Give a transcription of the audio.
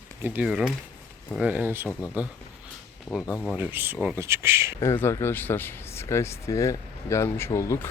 Gidiyorum ve en sonunda da buradan varıyoruz. Orada çıkış. Evet arkadaşlar, Sky City'ye gelmiş olduk.